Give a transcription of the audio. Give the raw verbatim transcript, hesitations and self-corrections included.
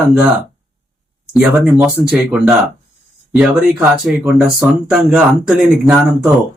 ఎవరిని మోసం చేయకుండా, ఎవరి కాచేయకుండా, సొంతంగా అంతులేని జ్ఞానంతో.